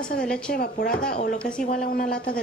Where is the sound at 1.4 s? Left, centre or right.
Centre.